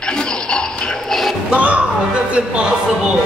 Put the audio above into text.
That's impossible.